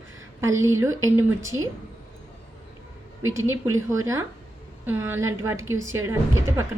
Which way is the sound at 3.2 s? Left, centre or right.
Right.